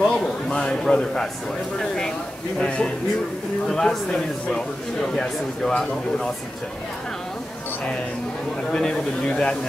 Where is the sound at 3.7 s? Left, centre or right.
Centre.